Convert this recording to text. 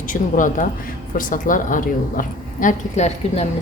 Için burada fırsatlar arıyorlar. Erkekler gündeminiz.